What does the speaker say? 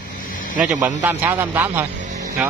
Nó trung bình 86 88 thôi. Đó.